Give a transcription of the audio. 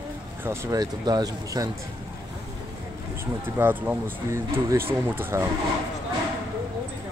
Gasten weten op 1000% dus met die buitenlanders die toeristen om moeten gaan.